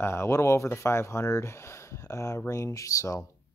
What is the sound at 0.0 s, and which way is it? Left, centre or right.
Speech, left.